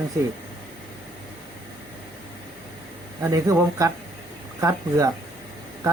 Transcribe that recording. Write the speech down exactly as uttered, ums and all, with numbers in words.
จังซี่ อันนี้คือผมกัด กัดเปลือก